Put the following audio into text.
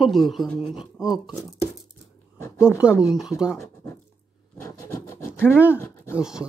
10 amici, ok. Doppia vincita. 3 e 7.